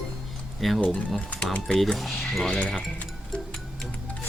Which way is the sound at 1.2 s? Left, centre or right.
Left.